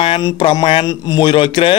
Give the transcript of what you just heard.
បានប្រមាណ100គ្រែ។